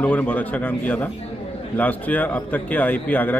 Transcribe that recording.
लोगों ने बहुत अच्छा काम किया था। लास्ट ईयर अब तक के आईपी आगरा।